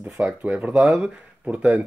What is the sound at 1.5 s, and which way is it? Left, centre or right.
Speech, right.